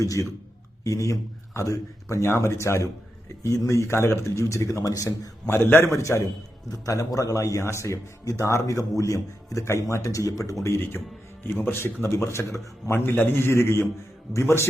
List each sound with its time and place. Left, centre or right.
0.0 s a man's voice: left
5.5 s a man's voice: left
6.0 s a man's voice: left
11.4 s a man's voice: left